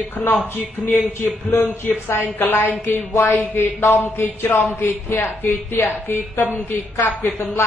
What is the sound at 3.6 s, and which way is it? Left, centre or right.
Speech, left.